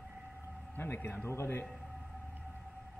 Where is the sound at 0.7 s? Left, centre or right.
Left.